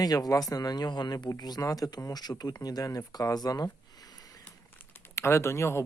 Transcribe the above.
Я, власне, на нього не буду знати, тому що тут ніде не вказано. Але до нього.